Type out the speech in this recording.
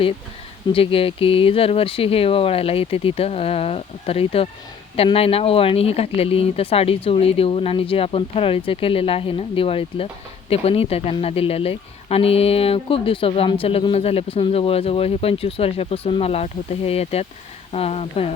जे की दरवर्षी हे ओवाळायला येते तिथं. तर इथं त्यांना आहे ना ओवाळणीही घातलेली, इथं साडी चोळी देऊन आणि जे आपण फराळीचं केलेलं आहे ना दिवाळीतलं ते पण इथं त्यांना दिलेलं आहे. आणि खूप दिवसा आमचं लग्न झाल्यापासून जवळजवळ हे 25 वर्षापासून मला आठवतं हे येतात.